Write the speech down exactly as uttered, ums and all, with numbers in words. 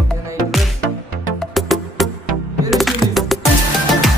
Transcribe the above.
Then I dress. Here she is.